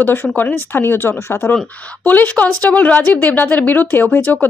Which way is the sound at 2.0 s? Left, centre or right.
Left.